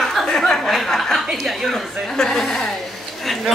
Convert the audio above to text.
不会吧？哎呀，有意思。